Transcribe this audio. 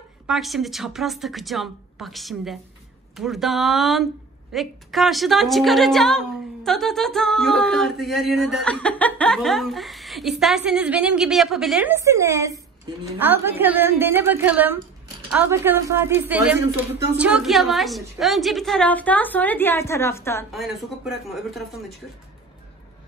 Bak şimdi çapraz takacağım. Bak şimdi. Buradan ve karşıdan çıkaracağım. Ta ta ta ta. Yok artık, her yerine deldik. Balonu. İsterseniz benim gibi yapabilir misiniz? Deneyelim. Al bakalım, dene bakalım. Al bakalım Fatih Selim. Fatih Selim soktuktan sonra Çok öbür taraftan yavaş. da çıkar. Önce bir taraftan sonra diğer taraftan. Aynen, sokup bırakma, öbür taraftan da çıkar.